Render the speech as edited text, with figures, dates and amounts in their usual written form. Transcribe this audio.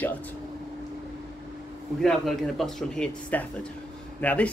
Shut. We've now got to get a bus from here to Stafford. Now this